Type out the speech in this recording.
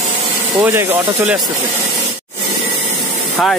ওই জায়গায় অটো চলে আসতেছে। হাই।